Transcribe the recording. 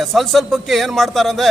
ಸ್ವಲ್ಪ ಸ್ವಲ್ಪಕ್ಕೆ ಏನು ಮಾಡ್ತಾರೆ ಅಂದರೆ.